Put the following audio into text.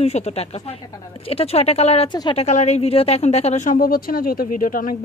200 টাকা। এটা 6টা কালার আছে, 6টা কালার এই ভিডিওতে এখন দেখানো সম্ভব হচ্ছে না, যেহেতু ভিডিওটা অনেক।